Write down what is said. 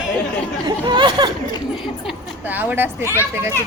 तर आवड असते प्रत्येकाची.